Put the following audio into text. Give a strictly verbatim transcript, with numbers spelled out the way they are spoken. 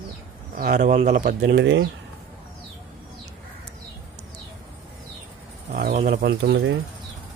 ఆరు వందల పద్దెనిమిది, ఆరు వందల పంతొమ్మిది.